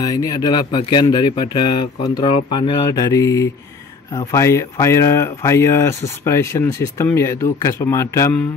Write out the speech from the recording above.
Nah, ini adalah bagian daripada kontrol panel dari fire suppression system, yaitu gas pemadam.